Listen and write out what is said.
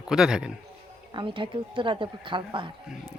কোথায় থাকেন? আমি থাকি উত্তর রাজাপুর খালপাড়।